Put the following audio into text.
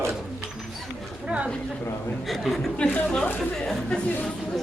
Правильно. Молодцы.